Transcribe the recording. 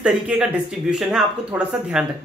तरीके का डिस्ट्रीब्यूशन है, आपको थोड़ा सा ध्यान रखना।